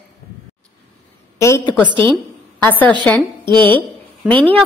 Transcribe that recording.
Eighth question, assertion A. Many of